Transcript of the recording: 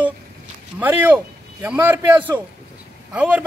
మరియు ఎంఆర్పిఎస్.